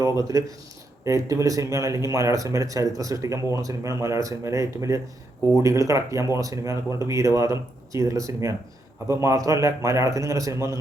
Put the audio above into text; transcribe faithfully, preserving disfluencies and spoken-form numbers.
ലോകത്തിൽ ഏറ്റവും വലിയ സിനിമയാണ്, അല്ലെങ്കിൽ മലയാള സിനിമയിലെ ചരിത്രം സൃഷ്ടിക്കാൻ പോകുന്ന സിനിമയാണ്, മലയാള സിനിമയിലെ ഏറ്റവും വലിയ കോടികൾ കളക്ട് ചെയ്യാൻ പോകുന്ന സിനിമയാണെന്നൊക്കെ പറഞ്ഞിട്ട് വീരവാദം ചെയ്തിട്ടുള്ള സിനിമയാണ്. അപ്പോൾ മാത്രമല്ല, മലയാളത്തിൽ നിന്ന് ഇങ്ങനെ സിനിമ.